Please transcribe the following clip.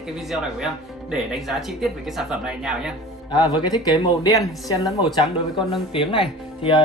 Cái video này của em để đánh giá chi tiết về cái sản phẩm này nhào nhé. Với cái thiết kế màu đen xen lẫn màu trắng đối với con nâng tiếng này thì.